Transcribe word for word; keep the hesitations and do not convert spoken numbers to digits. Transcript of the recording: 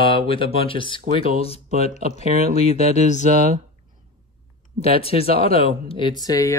Uh, with a bunch of squiggles, but apparently that is, uh, that's his auto. It's a